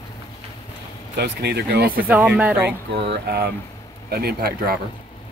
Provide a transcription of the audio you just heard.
Those can either go up with a hand crank or an impact driver.